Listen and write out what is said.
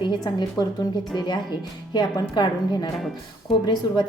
हे चांगले परतून घेतलेले आहे, हे आपण काढून घेणार आहोत. खोबरे सुरुवातीला.